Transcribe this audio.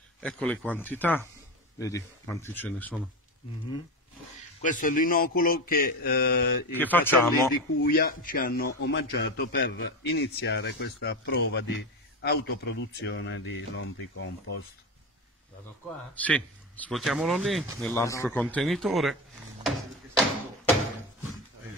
Ecco le quantità, vedi quanti ce ne sono. Mm-hmm. Questo è l'inoculo che i fratelli di Cuia ci hanno omaggiato per iniziare questa prova di autoproduzione di lombricompost. Vado qua? Sì, svuotiamolo lì, nell'altro contenitore.